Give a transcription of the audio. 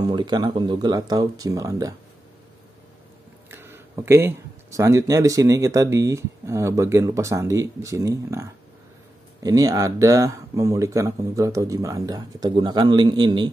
Memulihkan akun Google atau Gmail Anda. Oke, selanjutnya di sini kita di bagian lupa sandi di sini. Nah, ini ada memulihkan akun Google atau Gmail Anda. Kita gunakan link ini.